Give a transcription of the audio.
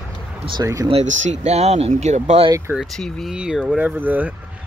So you can lay the seat down and get a bike or a TV or whatever the